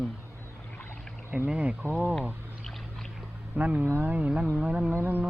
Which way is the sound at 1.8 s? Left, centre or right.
Right.